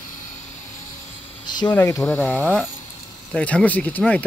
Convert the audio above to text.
시원하게 돌아라. 자, 잠글 수 있겠지만 일단.